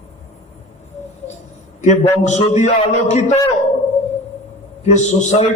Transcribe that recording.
কে বংশ দিয়ে আলোকিত, কে সোসাইটি।